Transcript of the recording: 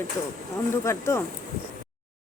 তো অন্ধকার তো।